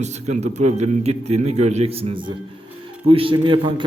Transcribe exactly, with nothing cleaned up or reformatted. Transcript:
Sıkıntı, problemin gittiğini göreceksinizdir. Bu işlemi yapan